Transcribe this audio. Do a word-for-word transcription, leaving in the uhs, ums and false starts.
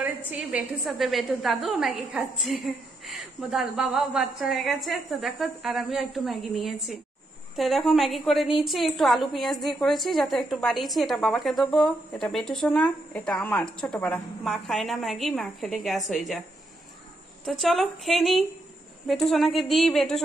করেছি বেটুর সাথে বেটুর দাদু ম্যাগি খাচ্ছে, বাবাও বাচ্চা হয়ে গেছে। তো দেখো, আর আমিও একটু ম্যাগি নিয়েছি। তো দেখো ম্যাগি করে নিয়েছি, একটু আলু পেঁয়াজ দিয়ে করেছি যাতে একটু বাড়িয়েছি। এটা বাবাকে দেবো, এটা বেটু সোনা, এটা আমার ছোট পাড়া। মা খায় না ম্যাগি, মা খেলে গ্যাস হয়ে যায়। তো চলো খেয়ে নিই, বেটু সোনাকে দিই। বেটু।